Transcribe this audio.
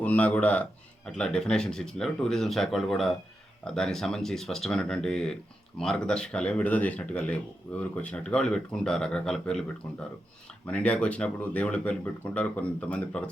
ఉన్నా కూడా అట్లా డెఫినేషన్స్ ఇచ్చినారు. టూరిజం శాఖ వాళ్ళు కూడా దానికి సంబంధించి స్పష్టమైనటువంటి మార్గదర్శకాలు ఏమి విడుదల చేసినట్టుగా లేవు. ఎవరికి వచ్చినట్టుగా వాళ్ళు పెట్టుకుంటారు, రకరకాల పేర్లు పెట్టుకుంటారు. మన ఇండియాకి వచ్చినప్పుడు దేవుళ్ళ పేర్లు పెట్టుకుంటారు. కొంతమంది.